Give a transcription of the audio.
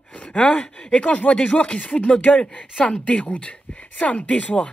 Hein? Et quand je vois des joueurs qui se foutent de notre gueule, ça me dégoûte. Ça me déçoit.